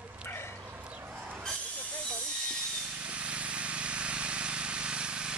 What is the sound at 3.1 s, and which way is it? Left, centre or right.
Vehicle, right.